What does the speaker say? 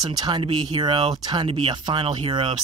Time to be a hero, time to be a final hero.